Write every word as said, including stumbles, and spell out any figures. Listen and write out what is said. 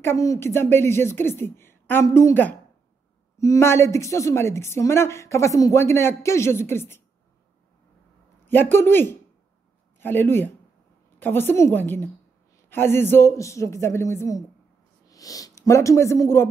Kam kizambeli Jésus Christ amdunga malédiction sur malédiction. Maana kavasi Mungu wangina ya que Jésus Christ, ya que lui. Haleluya. Kavasi Mungu wangina hazizo kizambeli Mwenyezi Mungu. Malatu Mwenyezi Mungu.